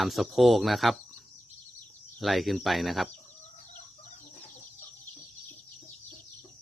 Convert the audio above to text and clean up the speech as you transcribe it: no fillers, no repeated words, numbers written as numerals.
ามสะโพกนะครับ ไล่ขึ้นไปนะครับ